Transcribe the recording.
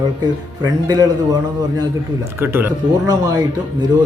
അവൾക്ക് ഫ്രണ്ടിലുള്ളത് വേണമെന്ന് പറഞ്ഞാൽ കിട്ടൂല. കിട്ടൂല. അത് പൂർണ്ണമായിട്ടും.